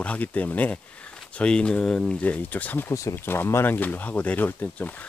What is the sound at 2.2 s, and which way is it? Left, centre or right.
Speech, left.